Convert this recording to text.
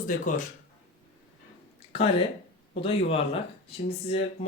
Dekor. Kare, bu da yuvarlak. Şimdi size